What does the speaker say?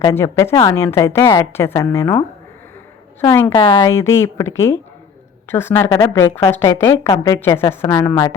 అని చెప్పేసి ఆనియన్స్ అయితే యాడ్ చేశాను నేను. సో ఇంకా ఇది ఇప్పటికి చూస్తున్నారు కదా, బ్రేక్ఫాస్ట్ అయితే కంప్లీట్ చేసేస్తున్నాను అనమాట.